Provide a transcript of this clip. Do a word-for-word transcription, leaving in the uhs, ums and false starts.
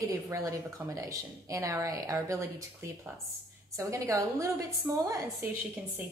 Negative relative accommodation, N R A, our ability to clear plus. So we're gonna go a little bit smaller and see if she can see.